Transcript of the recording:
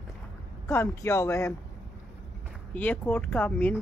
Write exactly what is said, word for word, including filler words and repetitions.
काम किया हुआ है। ये कोर्ट का मेन।